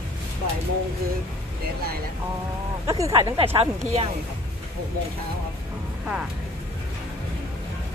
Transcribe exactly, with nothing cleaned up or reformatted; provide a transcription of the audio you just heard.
บ่ายโมงคือ deadline แล้ว อ๋อ ก็คือขายตั้งแต่เช้าถึงเที่ยง ครับหกโมงเช้าครับ ค่ะ